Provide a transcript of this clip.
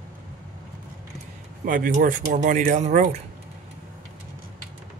Might be worth more money down the road.